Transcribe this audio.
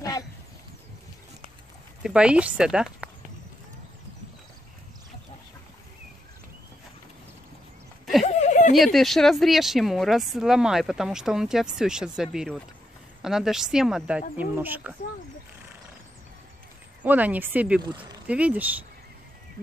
Ты боишься, да? Нет, ты ж разрежь ему, разломай, потому что он у тебя все сейчас заберет. А надо ж всем отдать немножко. Вон они все бегут. Ты видишь?